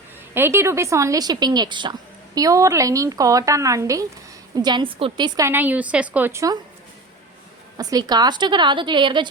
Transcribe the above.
₹80 only, shipping extra. Pure lining cotton అండి. Gents కుర్తీస్కైనా use చేసుకోవచ్చు. అసలు ఈ కాస్ట్కి రాదు క్లియర్గా.